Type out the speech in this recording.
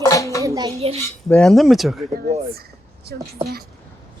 Gelmeden geri. Beğendin mi çok? Çok güzel.